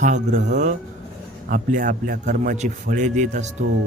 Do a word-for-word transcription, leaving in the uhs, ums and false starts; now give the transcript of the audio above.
हा ग्रह आपल्या आपल्या कर्माचे फळे देत असतो.